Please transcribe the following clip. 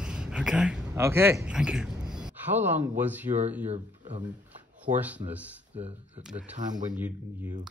Okay? Okay. Thank you. How long was your hoarseness, the time when you